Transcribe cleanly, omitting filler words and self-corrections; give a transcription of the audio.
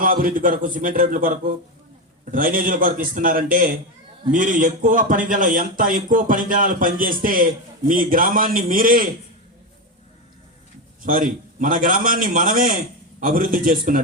అభివృద్ధి కొరకు, సిమెంట్ రోడ్ల కొరకు, డ్రైనేజీల కొరకు ఇస్తున్నారంటే మీరు ఎక్కువ పనిదినాలు, ఎంత ఎక్కువ పనిదినాలు పనిచేస్తే మీ గ్రామాన్ని మీరే, సారీ, మన గ్రామాన్ని మనమే అభివృద్ధి చేసుకున్నట్టు.